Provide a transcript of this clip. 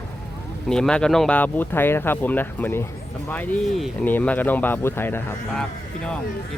นี่มากับน้องบาวบูไทยนะครับผมนะมื้อนี้ สำบายดี อันนี้มากับน้องบาวบูไทยนะครับ ฝากพี่น้อง